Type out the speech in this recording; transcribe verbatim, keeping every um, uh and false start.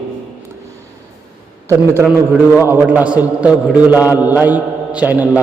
तर मित्रांनो, व्हिडिओ आवडला असेल तर व्हिडिओला लाईक, चॅनलला.